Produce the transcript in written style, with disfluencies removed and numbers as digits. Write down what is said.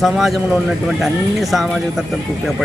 సమాజంలో ఉన్నటువంటి అన్ని సామాజిక తరగతులకు ఉపయోగపడే.